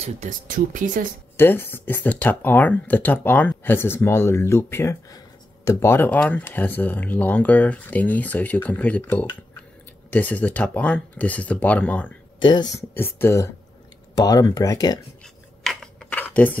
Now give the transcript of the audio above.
To these two pieces. This is the top arm. The top arm has a smaller loop here. The bottom arm has a longer thingy, so if you compare the both, this is the top arm, this is the bottom arm. This is the bottom bracket. This